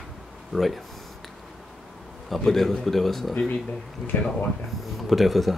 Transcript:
Right. Put there first, put there first. Leave it there. You cannot wash. Put there first.